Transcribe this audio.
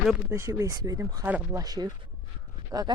Buradakı velosipedim xarablaşıb. Qaqa.